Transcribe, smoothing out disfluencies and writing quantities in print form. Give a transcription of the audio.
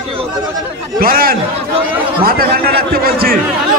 করেন, মাথা ঠান্ডা রাখতে বলছি।